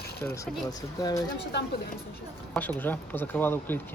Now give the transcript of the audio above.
429. Там ще там подивимося. Пашок вже позакривали в клітки.